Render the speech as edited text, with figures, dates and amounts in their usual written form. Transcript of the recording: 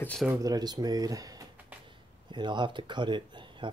Stove that I just made, and I'll have to cut it.